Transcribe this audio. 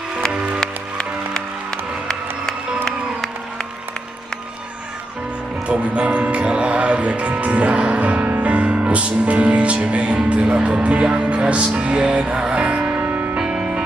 Un po' mi manca l'aria che tirava, o semplicemente la tua bianca schiena.